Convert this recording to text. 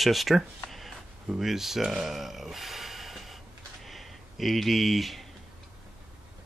Sister, who is 80.